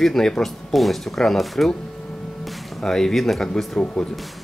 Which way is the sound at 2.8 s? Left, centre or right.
Centre.